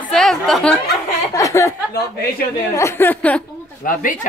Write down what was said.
Acepto. Los bichos de la bicha.